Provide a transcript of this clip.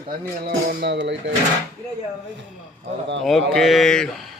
தண்ணி எல்லாம் ஒன்றா அது லைட்டாக. ஓகே.